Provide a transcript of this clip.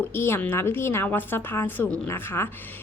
เอี่ยมนะพี่ๆนะวัดสะพานสูงนะคะ